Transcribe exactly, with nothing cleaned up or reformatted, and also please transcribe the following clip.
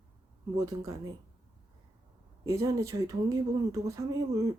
뭐든 간에. 예전에 저희 독립운동 삼일.